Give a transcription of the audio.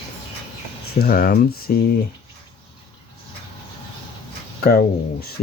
34 94